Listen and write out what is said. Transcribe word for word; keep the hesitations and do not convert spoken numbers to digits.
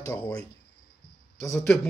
Hogy az a több.